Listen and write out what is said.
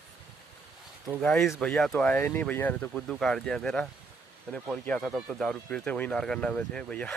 तो गाइस भैया तो आए नहीं, भैया ने तो खुद काट दिया मेरा। मैंने फ़ोन किया था तब तो दारू पी रहे थे, वहीं नारकंडा में थे भैया।